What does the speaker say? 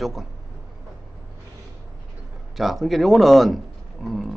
조건. 자, 그러니까 요거는